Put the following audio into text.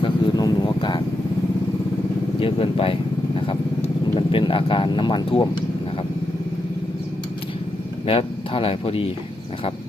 ก็คือนมหนูอากาศ เยอะเกินไปนะครับ มันเป็นอาการน้ำมันท่วมนะครับ แล้วถ้าไหลพอดีนะครับ